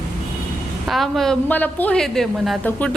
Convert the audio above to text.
हा, मला पोहे दे म्हणा आता कुठं.